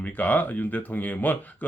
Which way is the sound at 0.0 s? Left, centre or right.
Left.